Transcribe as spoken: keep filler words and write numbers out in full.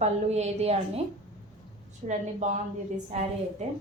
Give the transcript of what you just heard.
పళ్ళు ఏది అని. చూడండి, బాగుంది ఇది శారీ అయితే.